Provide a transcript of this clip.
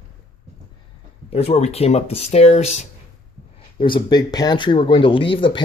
There's where we came up the stairs. There's a big pantry. We're going to leave the